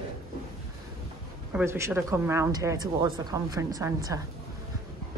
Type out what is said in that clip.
Whereas we should have come round here towards the conference centre.